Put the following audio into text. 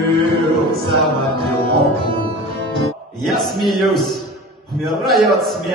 Самопилопу. Я смеюсь, умираю от смеха.